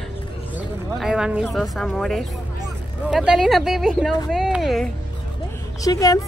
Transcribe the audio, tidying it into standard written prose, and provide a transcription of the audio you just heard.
Ahí van mis dos amores. Catalina, baby, no ve. She can't.